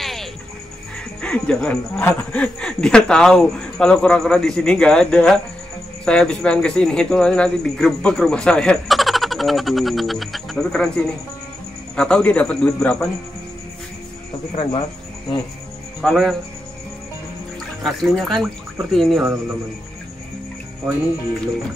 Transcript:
Jangan. Dia tahu kalau kura-kura di sini nggak ada. Saya habis main ke sini itu nanti digerebek rumah saya. Aduh, tapi keren sih ini. Nggak tahu dia dapat duit berapa nih. Tapi keren banget. Nih, kalau yang aslinya kan seperti ini ya teman-teman. Oh, ini yellow.